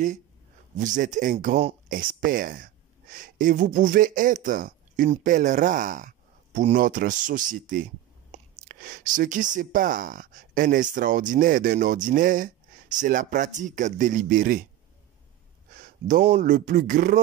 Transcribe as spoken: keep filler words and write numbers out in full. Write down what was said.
Vous êtes un grand expert et vous pouvez être une perle rare pour notre société. Ce qui sépare un extraordinaire d'un ordinaire, c'est la pratique délibérée, dont le plus grand